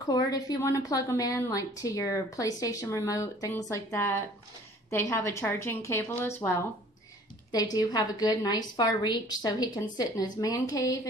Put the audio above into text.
Cord if you want to plug them in, like to your PlayStation remote, things like that. They have a charging cable as well. They do have a good, nice far reach, so he can sit in his man cave.